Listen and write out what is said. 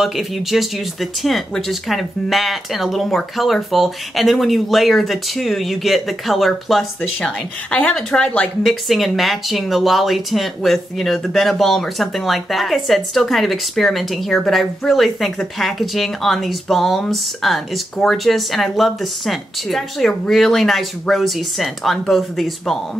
If you just use the tint, which is kind of matte and a little more colorful, and then when you layer the two, you get the color plus the shine. I haven't tried like mixing and matching the Lolli tint with, you know, the Benebalm or something like that. Like I said, still kind of experimenting here, but I really think the packaging on these balms is gorgeous, and I love the scent too. It's actually a really nice rosy scent on both of these balms.